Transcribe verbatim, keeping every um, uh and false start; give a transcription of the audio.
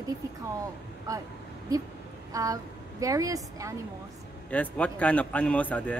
Difficult, uh, dif- uh, various animals. Yes, what kind of animals are there?